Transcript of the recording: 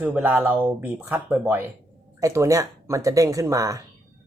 คือเวลาเราบีบคลัตช์บ่อยๆ ไอ้ตัวเนี้ยมันจะเด้งขึ้นมา